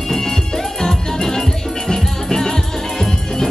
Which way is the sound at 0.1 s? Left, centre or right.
Centre.